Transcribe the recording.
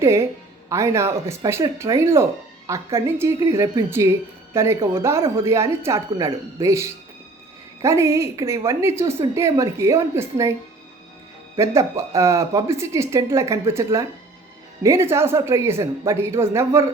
అంటే ఆయన ఒక స్పెషల్ ట్రైన్లో అక్కడి నుంచి ఇక్కడికి రప్పించి తన యొక్క ఉదార హృదయాన్ని చాటుకున్నాడు. బేష్. కానీ ఇక్కడ ఇవన్నీ చూస్తుంటే మనకి ఏమనిపిస్తున్నాయి? పెద్ద పబ్లిసిటీ స్టంట్లా కనిపించట్లా? నేను చాలాసార్లు ట్రై చేశాను, but it was never.